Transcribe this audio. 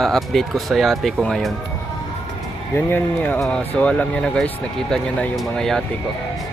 Update ko sa yate ko ngayon. Yun, so alam niyo na guys, nakita niyo na yung mga yate ko.